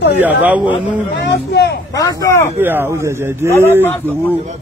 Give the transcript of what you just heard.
Bí àbáwọnú ìlú pé àwọn ṣẹ̀ṣẹ̀ dé Ìgbòho.